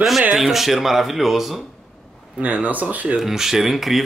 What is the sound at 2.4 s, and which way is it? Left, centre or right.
Speech, right.